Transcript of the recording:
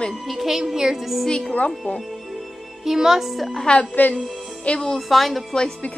He came here to seek Rumple. He must have been able to find the place because